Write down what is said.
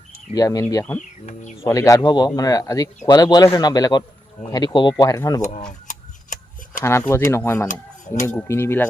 বিয়া, মেইন বিয়াখন। ছোৱালী গা ধুৱাব, মানে আজি খোৱালে বোৱালেহেঁতেন আৰু বেলেগত সিহঁতি খুৱাব পৰাহেঁতেন, হয় নহয়? খানাটো আজি নহয় মানে, এনেই গোপিনীবিলাক।